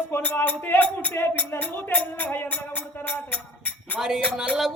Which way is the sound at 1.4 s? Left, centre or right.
Left.